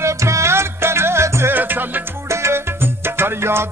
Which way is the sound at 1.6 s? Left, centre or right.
Right.